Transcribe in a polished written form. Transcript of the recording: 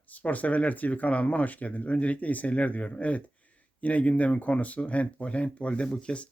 Spor Severler TV kanalıma hoş geldiniz. Öncelikle iyi seyirler diliyorum. Evet, yine gündemin konusu handbol. Handbol'de bu kez